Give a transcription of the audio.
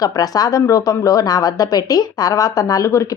ఒక ప్రసాదం రూపంలో నా వద్ద పెట్టి తర్వాత నలుగురికి.